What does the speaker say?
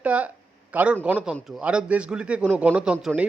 একটা কারণ গণতন্ত্র। আরব দেশগুলিতে কোনো গণতন্ত্র নেই।